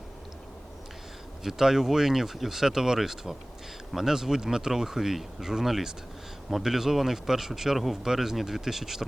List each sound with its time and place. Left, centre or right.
1.5 s speech: centre